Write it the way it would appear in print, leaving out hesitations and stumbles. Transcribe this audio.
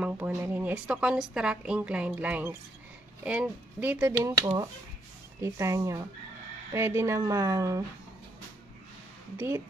Po na linya is to construct inclined lines. And dito din po, kita nyo, pwede namang dito.